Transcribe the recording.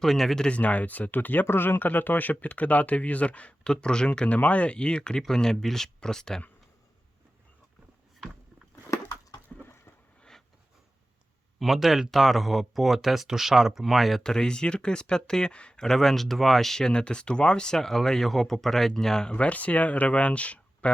Кріплення відрізняються. Тут є пружинка для того, щоб підкидати візор, тут пружинки немає і кріплення більш просте. Модель Targo по тесту Sharp має 3 зірки з 5. Revenge 2 ще не тестувався, але його попередня версія Revenge.